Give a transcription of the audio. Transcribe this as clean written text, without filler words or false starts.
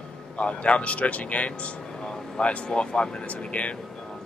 Down the stretch in games, last 4 or 5 minutes of the game.